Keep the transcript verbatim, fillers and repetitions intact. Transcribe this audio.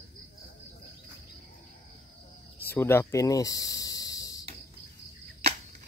Sudah finish.